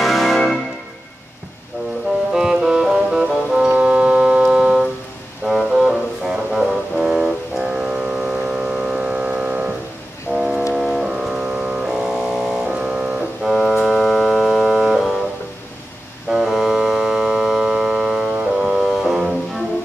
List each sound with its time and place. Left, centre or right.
0.0 s organ: centre
2.3 s music: centre
3.6 s organ: centre
5.4 s music: centre
10.3 s a sound: centre
10.7 s music: centre
13.4 s organ: centre
16.3 s a sound: centre
18.4 s music: centre